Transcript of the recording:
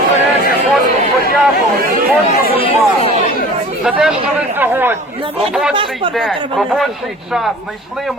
Я хочу подякувати кожному з вас за те, що ви сьогодні, в робочий день, в робочий час знайшли.